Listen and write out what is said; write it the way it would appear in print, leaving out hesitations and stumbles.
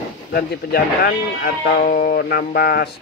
Ganti pejantan atau nambah.